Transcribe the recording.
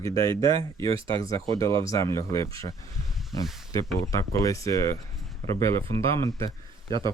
Іде, йде, і ось так заходила в землю глибше. Ну, типу, так колись робили фундаменти. Я то.